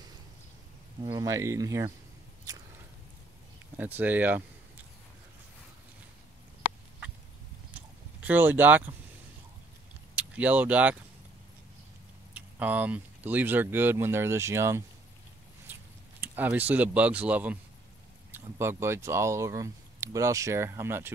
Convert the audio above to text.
What am I eating here? That's a curly dock, yellow dock. The leaves are good when they're this young. Obviously the bugs love them. Bug bites all over them, but I'll share. I'm not too